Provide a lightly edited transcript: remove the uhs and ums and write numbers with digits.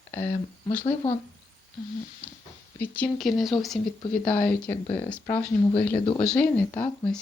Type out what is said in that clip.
Можливо, відтінки не зовсім відповідають якби справжньому вигляду ожини. Так? Ми всі